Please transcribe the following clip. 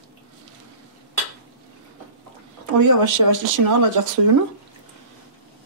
O yavaş yavaş içine alacak suyunu.